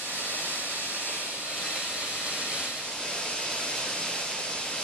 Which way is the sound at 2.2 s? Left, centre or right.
Right.